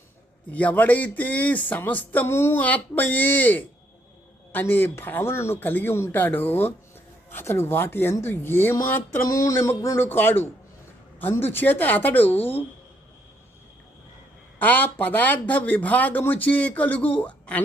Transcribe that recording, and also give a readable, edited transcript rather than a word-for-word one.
ఎవడైతే సమస్తము ఆత్మయే అనే భావనను కలిగి ఉంటాడో అతడు వాటి యందు ఏమాత్రమూ నిమగ్నుడు కాడు. అందుచేత అతడు ఆ పదార్థ విభాగముచే కలుగు.